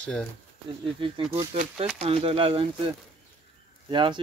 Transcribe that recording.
Effektini ko'rib turibmiz, pomidorlar ancha yaxshi.